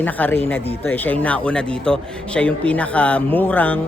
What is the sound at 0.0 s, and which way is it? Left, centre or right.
Speech, centre.